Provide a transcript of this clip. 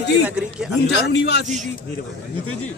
नगरी के अंदर चालू नहीं हुआ।